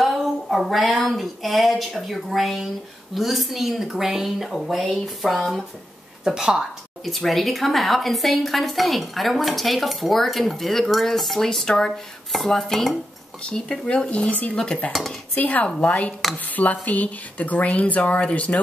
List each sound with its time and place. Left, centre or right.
0.0 s a sound: centre
1.0 s a woman's voice: centre
6.2 s speech: centre
7.1 s a woman's voice: centre
12.3 s dishes: centre
13.5 s speech: centre
14.9 s a woman's voice: centre
15.3 s speech: left